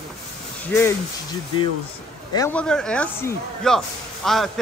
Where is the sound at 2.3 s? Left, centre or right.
Centre.